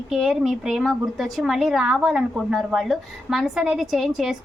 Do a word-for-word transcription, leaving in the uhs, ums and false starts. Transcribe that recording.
Care, మీ ప్రేమ గుర్తొచ్చి మళ్ళీ రావాలనుకుంటున్నారు వాళ్ళు. మనసు అనేది చేంజ్ చేసుకో.